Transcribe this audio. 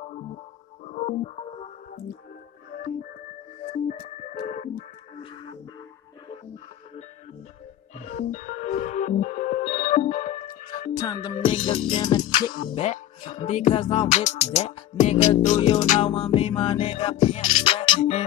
Turn them niggas in a kickback because I'm with that nigga. Do you know what me, my nigga pimp slap? And